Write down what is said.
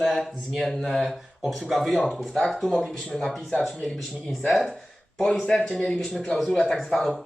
Zmienne, obsługa wyjątków, tak? Tu moglibyśmy napisać, mielibyśmy insert. Po insercie mielibyśmy klauzulę tak zwaną.